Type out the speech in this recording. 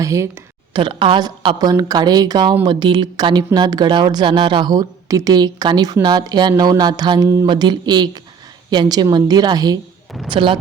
आहेत. तर आज आपण काळेगावमधील कानिफनाथ गडावर जाणार आहोत. तिथे कानिफनाथ या नवनाथांमधील एक यांचे मंदिर आहे. चला.